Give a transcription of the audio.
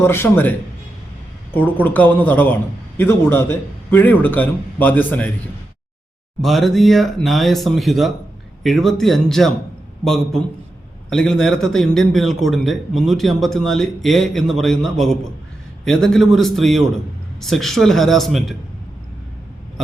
വർഷം വരെ കൊടുക്കാവുന്ന തടവാണ്. ഇതുകൂടാതെ പിഴയൊടുക്കാനും ബാധ്യസ്ഥനായിരിക്കും. ഭാരതീയ ന്യായ സംഹിത 75-ാം വകുപ്പും അല്ലെങ്കിൽ നേരത്തെ ഇന്ത്യൻ പീനൽ കോഡിന്റെ 354A എന്ന് പറയുന്ന വകുപ്പ്, ഏതെങ്കിലും ഒരു സ്ത്രീയോട് സെക്ഷുവൽ ഹരാസ്മെൻറ്റ്.